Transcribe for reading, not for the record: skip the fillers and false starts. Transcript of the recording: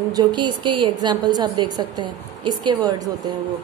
जो कि इसके ये एग्जाम्पल्स आप देख सकते हैं, इसके वर्ड्स होते हैं वो।